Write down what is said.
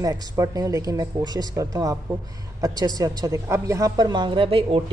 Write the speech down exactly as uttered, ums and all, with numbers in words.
मैं एक्सपर्ट नहीं हूँ, लेकिन मैं कोशिश करता हूँ आपको अच्छे से अच्छा देख। अब यहाँ पर मांग रहा है भाई ओ।